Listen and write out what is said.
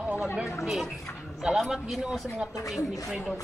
Nga birthday. Salamat Ginoo sa mga tuig ni Fredo.